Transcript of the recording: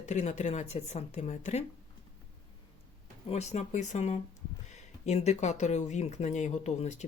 3 на 13 см. Ось написано. Індикатори увімкнення і готовності.